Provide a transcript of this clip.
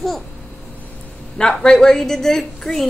Not right where you did the green.